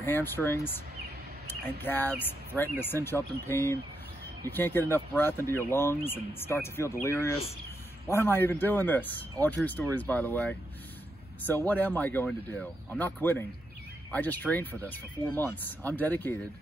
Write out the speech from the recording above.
Hamstrings and calves threaten to cinch up in pain. You can't get enough breath into your lungs and start to feel delirious. Why am I even doing this? All true stories, by the way. So what am I going to do? I'm not quitting. I just trained for this for 4 months. I'm dedicated.